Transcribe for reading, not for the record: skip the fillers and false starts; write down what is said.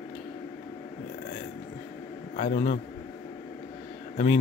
I don't know. I mean,